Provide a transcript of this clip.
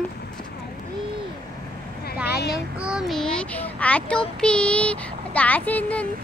나는 꿈이 아토피 나시는.